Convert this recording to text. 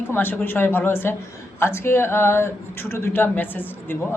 আশা করি সবাই ভালো আছে। আজকে ছোট দুইটা মেসেজ দিব।